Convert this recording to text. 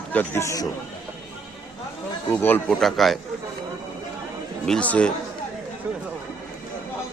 দৃশ্য। খুব অল্প টাকায় মিলছে।